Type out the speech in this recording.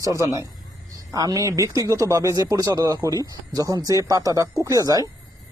নাই। আমি ব্যক্তিগতভাবে যে পরিচর্যা করি, যখন যে পাতাটা কুকড়ে যায়।